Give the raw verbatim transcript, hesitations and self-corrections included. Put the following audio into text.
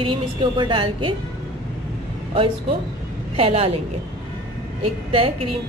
Cream इसके ऊपर डाल के और इसको फैला लेंगे। एक तय क्रीम।